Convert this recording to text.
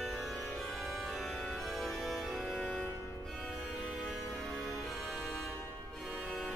(no speech)